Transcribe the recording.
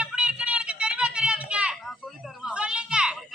எப்படி இருக்குன்னு எனக்கு தெரியவே தெரியாதுங்க. நான் சொல்லி தரவா? சொல்லுங்க.